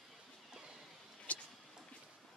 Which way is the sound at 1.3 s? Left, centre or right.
Left.